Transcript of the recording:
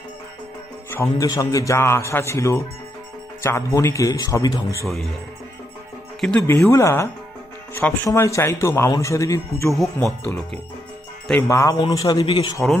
সঙ্গে সঙ্গে যা আশা ছিল চাঁদ বণিকের সবই ধ্বংস হয়ে যায়। কিন্তু বেহুলা সবসময় চাইতো মা মনসা দেবীর পুজো হোক মর্ত্যলোকে। তাই মা মনসা দেবীকে স্মরণ।